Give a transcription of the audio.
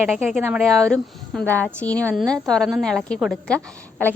ഇടയ്ക്കിടയ്ക്ക് നമ്മുടെ ആ ഒരു ചീനി ഒന്ന് തുറന്നൊന്ന് ഇളക്കി കൊടുക്കുക. ഇളക്കി.